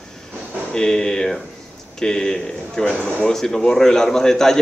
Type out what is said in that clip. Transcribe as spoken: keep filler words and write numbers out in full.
Eh, que, que bueno, no puedo decir, no puedo revelar más detalles.